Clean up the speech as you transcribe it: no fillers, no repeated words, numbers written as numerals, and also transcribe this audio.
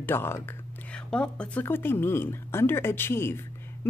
Dog. Well, let's look at what they mean. Underachieve.